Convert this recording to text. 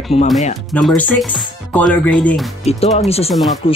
Mo mamaya. Number 6, color grading. Ito ang isa sa mga crucial